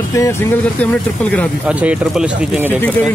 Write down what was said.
करते हैं, सिंगल करते हैं, हमने ट्रिपल करा दी। अच्छा, ये ट्रिपल स्टिचिंग है, देख सकते हैं।